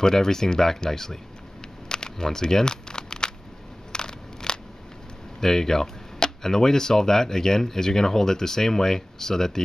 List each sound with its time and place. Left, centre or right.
0.0 s speech: centre
1.9 s a sound: left
3.9 s scissors: left
5.4 s speech: centre
6.1 s a sound: left
6.5 s speech: centre